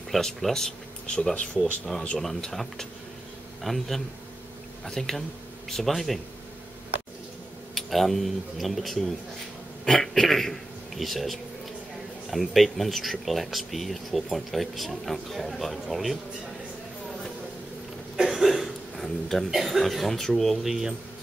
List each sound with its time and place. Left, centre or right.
0.1 s speech: centre; by 1.6 s left
2.1 s speech: centre
7.7 s a man's voice: centre
18.1 s a sound: centre
19.5 s speech: centre